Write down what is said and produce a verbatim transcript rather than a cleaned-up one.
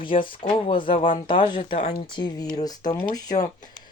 Обов'язково завантажити антивірус, тому що.